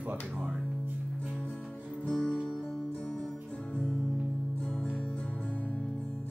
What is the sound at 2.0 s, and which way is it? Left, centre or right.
Music, centre.